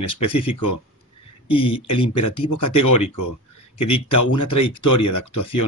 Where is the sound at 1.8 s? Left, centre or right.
Left.